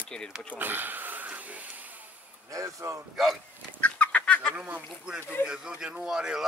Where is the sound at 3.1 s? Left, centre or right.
Centre.